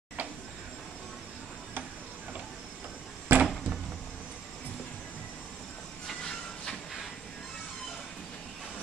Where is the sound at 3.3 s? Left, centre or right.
Right.